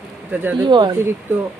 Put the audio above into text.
এটা যাদের অতিরিক্ত।